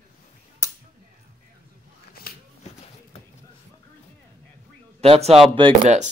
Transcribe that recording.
That's how big that